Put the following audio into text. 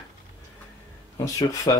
En surface.